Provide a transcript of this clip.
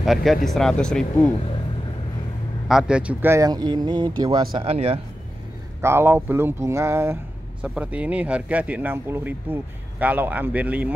Harga di 100.000. Ada juga yang ini dewasaan ya. Kalau belum bunga seperti ini harga di 60.000. Kalau ambil 5